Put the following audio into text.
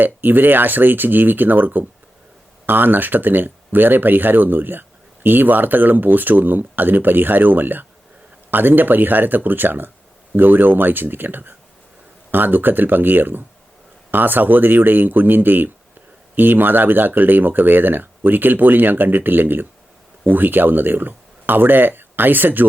ഇവരെ ആശ്രയിച്ച് ജീവിക്കുന്നവർക്കും ആ നഷ്ടത്തിന് വേറെ പരിഹാരമൊന്നുമില്ല. ഈ വാർത്തകളും പോസ്റ്റുമൊന്നും അതിന് പരിഹാരവുമല്ല. അതിന്റെ പരിഹാരത്തെക്കുറിച്ചാണ് ഗൗരവമായി ചിന്തിക്കേണ്ടത്. ആ ദുഃഖത്തിൽ പങ്കുചേർന്നു. ആ സഹോദരിയുടെയും കുഞ്ഞിന്റെയും ഈ മാതാപിതാക്കളുടെയും ഒക്കെ വേദന ഒരിക്കൽ പോലും ഞാൻ കണ്ടിട്ടില്ലെങ്കിലും ഊഹിക്കാവുന്നതേ ഉള്ളൂ. അവിടെ ഐസക്.